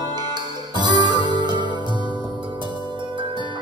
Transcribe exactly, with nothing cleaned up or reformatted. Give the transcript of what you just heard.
(no speech)